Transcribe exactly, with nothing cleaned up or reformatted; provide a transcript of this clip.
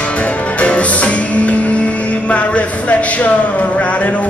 See my reflection riding.